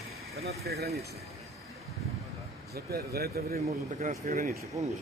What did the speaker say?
Канадская граница. За это время можно до канадской границы, помнишь?